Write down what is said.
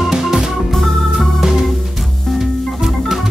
(no speech)